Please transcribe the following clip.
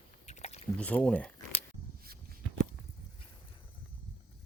무서우네.